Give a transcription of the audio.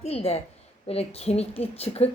Değil de böyle kemikli çıkık.